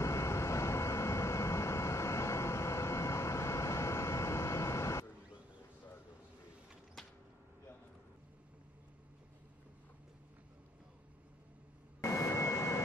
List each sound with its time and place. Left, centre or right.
0.0 s vehicle: left
7.0 s a sound: centre
12.0 s vehicle: left